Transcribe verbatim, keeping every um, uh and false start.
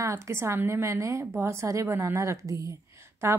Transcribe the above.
आपके सामने मैंने बहुत सारे बनाना रख दिए हैं। तो आप।